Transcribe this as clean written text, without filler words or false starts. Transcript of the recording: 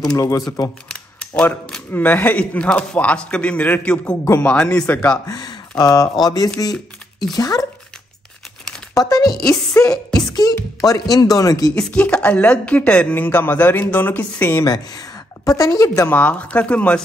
तुम लोगों से तो। और मैं इतना फास्ट कभी मिरर क्यूब को घुमा नहीं सका। ऑब्वियसली यार पता नहीं इससे इसकी और इन दोनों की, इसकी एक अलग ही टर्निंग का मज़ा और इन दोनों की सेम है। पता नहीं ये दिमाग का कोई।